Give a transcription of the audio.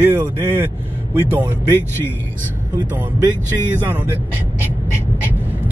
Then we throwing big cheese. We throwing big cheese on them.